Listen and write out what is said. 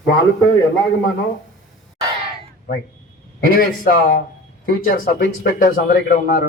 వాళ్ళతో ఎలాగ మనం Right. Anyways, future sub inspectors అందరూ ఇక్కడ ఉన్నారు.